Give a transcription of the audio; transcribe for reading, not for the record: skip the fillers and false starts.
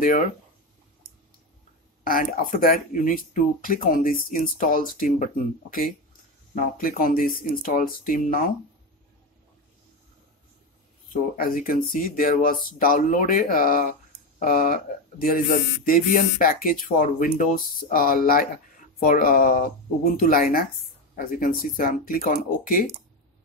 There, and after that you need to click on this install Steam button. Okay, now click on this install Steam now. So as you can see, there was downloaded, there is a Debian package for Windows, for Ubuntu Linux, as you can see. So I'm click on OK.